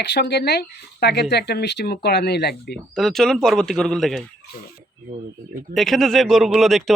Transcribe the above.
একসঙ্গে নেয় তাকে তো একটা মিষ্টি মুখ করানোই লাগবে। তাহলে চলুন পরবর্তী গরুগুলো দেখাই। এখানে যে গরুগুলো দেখতে।